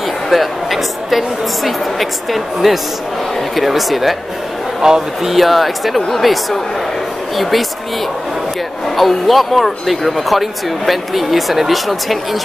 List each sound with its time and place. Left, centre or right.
0.3 s a woman's voice: centre
4.8 s speech: centre
5.2 s a woman's voice: centre
8.9 s a woman's voice: centre